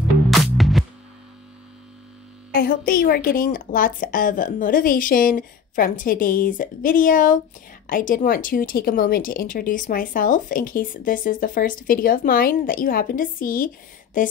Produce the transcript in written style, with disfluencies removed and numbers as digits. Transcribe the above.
I hope that you are getting lots of motivation from today's video. I did want to take a moment to introduce myself in case this is the first video of mine that you happen to see. This